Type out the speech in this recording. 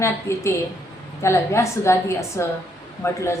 येते, त्याला व्यासगादी असं म्हटलं.